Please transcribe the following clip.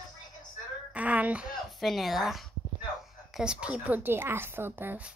and vanilla, because people do ask for both.